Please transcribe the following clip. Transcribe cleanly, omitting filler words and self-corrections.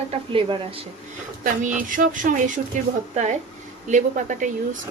একটা ফ্লেভার আসে। তো আমি সব সময় এই শুটকির ভর্তায় লেবু পাতাটা ইউজ।